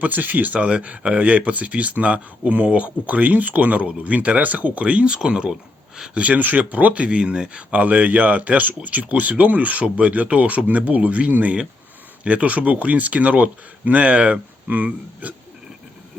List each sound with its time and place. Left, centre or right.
0.0 s speech: right
0.6 s speech: right
6.1 s speech: right